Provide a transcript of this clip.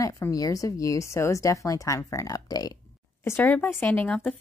It from years of use, so it was definitely time for an update. I started by sanding off the